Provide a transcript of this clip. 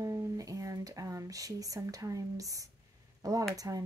And she sometimes, a lot of times,